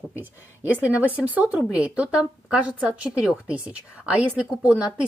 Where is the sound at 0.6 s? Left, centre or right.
Right.